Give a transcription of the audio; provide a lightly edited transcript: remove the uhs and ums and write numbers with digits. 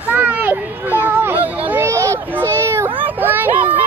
5, 4, 3, 2, 1.